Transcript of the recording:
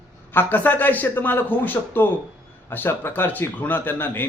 हा कसा काय शेतमालक होऊ शकतो? अशा प्रकारची घृणा त्यांना नेहमी.